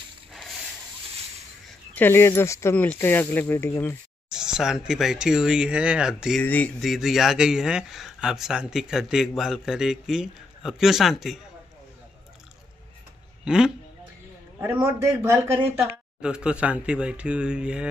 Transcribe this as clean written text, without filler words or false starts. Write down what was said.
चलिए दोस्तों, मिलते हैं अगले वीडियो में। शांति बैठी हुई है, अब दीदी दीदी आ गई है, अब शांति का देखभाल करेगी। और क्यों शांति? अरे मोर देखभाल करें तो। दोस्तों, शांति बैठी हुई है।